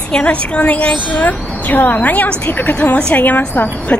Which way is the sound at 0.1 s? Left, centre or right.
Left.